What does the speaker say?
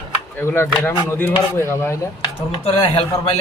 এগুলা গ্রামে নদীর পার বয়ে গাবা। তোর মতো হেল্পার পাইলে।